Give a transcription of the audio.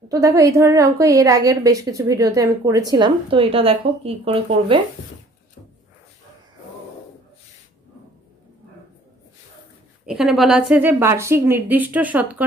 তো দেখো এই ধরনের অঙ্ক এর আগের বেশ কিছু ভিডিওতে আমি করেছিলাম। তো এটা দেখো কি করে করবে। এখানে বলা আছে যে বার্ষিক নির্দিষ্ট শতকরা